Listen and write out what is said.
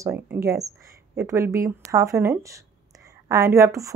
So yes, it will be half an inch, and you have to